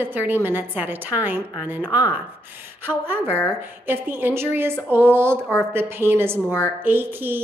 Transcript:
To 30 minutes at a time, on and off. However, if the injury is old or if the pain is more achy